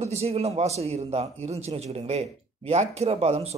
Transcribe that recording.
திசைகளும் வாசல் இருந்துச்சுன்னு வச்சுக்கிடுங்களே, வியாக்கிரபாதம்.